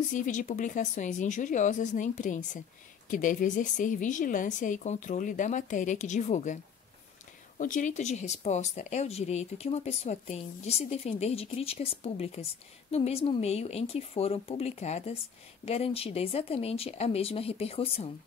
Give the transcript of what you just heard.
Inclusive de publicações injuriosas na imprensa, que deve exercer vigilância e controle da matéria que divulga. O direito de resposta é o direito que uma pessoa tem de se defender de críticas públicas no mesmo meio em que foram publicadas, garantida exatamente a mesma repercussão.